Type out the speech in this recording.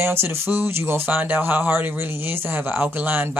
Down to the food, you're going to find out how hard it really is to have an alkaline